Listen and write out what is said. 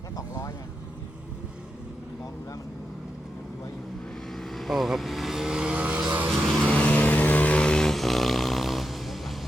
แค่200ไง ลองดูแล้วมัน รวยอยู่ โอ้ครับ